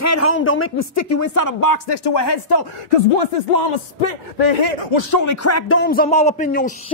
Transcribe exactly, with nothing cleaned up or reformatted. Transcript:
Head home, don't make me stick you inside a box next to a headstone. Cause once this llama spit, the hit will surely crack domes. I'm all up in your shit.